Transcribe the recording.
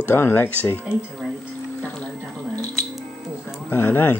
Done, Lexi. 808 0000 Bad, eh?